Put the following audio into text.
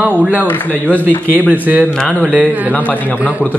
உள்ள ஒரு சில USB cables, manual இதெல்லாம் பார்த்தீங்க அப்படின்னா.